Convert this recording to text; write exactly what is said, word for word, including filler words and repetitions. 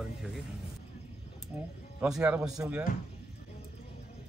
थियो कि रक्सी खाएर बसिसक्यो क्या।